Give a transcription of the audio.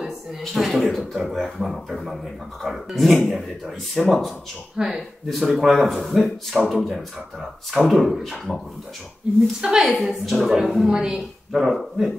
ですね。人一人雇ったら500万、600万年間かかる。2年で辞めてたら1000万の損でしょ。はい。で、それこの間もそうだね、スカウトみたいなの使ったら、スカウト料で100万超えとったでしょ。めっちゃ高いですね、めっちゃ高い。ほんまに。だからね、